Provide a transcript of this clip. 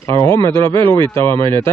Aga homme tuleb veel huvitavam, onju.